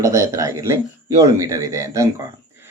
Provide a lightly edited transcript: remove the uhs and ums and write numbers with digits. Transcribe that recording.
ಎತ್ತರ ಆಗಿರಲಿ 7 ಮೀಟರ್ ಇದೆ ಅಂತ ಅಂದ್ಕೊಳ್ಳೋಣ.